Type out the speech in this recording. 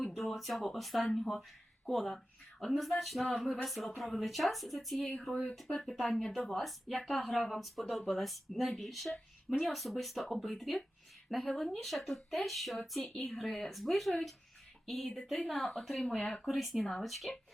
До цього останнього кола. Однозначно, ми весело провели час за цією грою. Тепер питання до вас: яка гра вам сподобалась найбільше? Мені особисто обидві. Найголовніше тут те, що ці ігри зближують, і дитина отримує корисні навички.